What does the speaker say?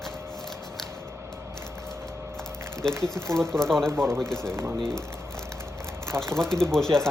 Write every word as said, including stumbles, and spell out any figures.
দেখতেছি ফুলের তোড়াটা অনেক বড় হইতেছে, মানে কাস্টমার কিন্তু বসে আছে।